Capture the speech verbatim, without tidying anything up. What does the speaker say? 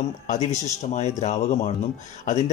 അതിവിശിഷ്ടമായ ദ്രാവകമാണെന്നും അതിന്റെ